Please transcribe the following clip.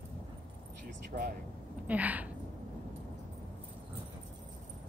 She's trying. Yeah.